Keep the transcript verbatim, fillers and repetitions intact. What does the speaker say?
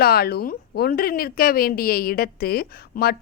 ஒன்று நிற்க வேண்டிய இடத்து.